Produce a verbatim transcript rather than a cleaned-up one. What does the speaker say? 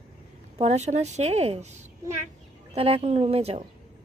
পড়াশোনা শেষ? না। তাহলে এখন রুমে যাও।